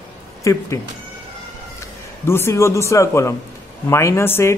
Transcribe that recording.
15। दूसरी रो दूसरा कॉलम -8।